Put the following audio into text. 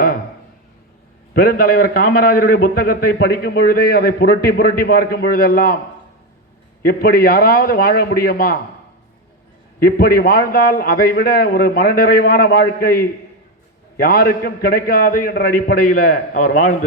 பெருந்தலைவர் காமராஜருடைய புத்தகத்தை படிக்கும் பொழுதே அதை புரட்டி புரட்டி பார்க்கும் பொழுதெல்லாம், எப்படி யாராவது வாழ முடியுமா? இப்படி வாழ்ந்தால் அதைவிட ஒரு மனநிறைவான வாழ்க்கை யாருக்கும் கிடைக்காது என்ற அடிப்படையில் அவர் வாழ்ந்து.